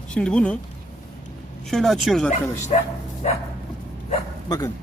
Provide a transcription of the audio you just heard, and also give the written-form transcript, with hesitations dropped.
Şimdi bunu şöyle açıyoruz arkadaşlar. Bakın.